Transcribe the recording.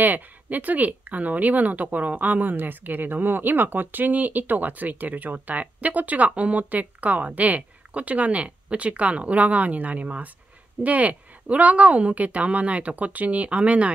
で、次、リブのところを編むんですけれども、今こっちに糸がついてる状態。で、こっちが表側で、こっちがね、内側の裏側になります。で、裏側を向けて編まないとこっちに編めない。